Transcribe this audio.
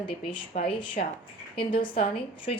દીપેશભાઈ Shah Hindustani, Shri.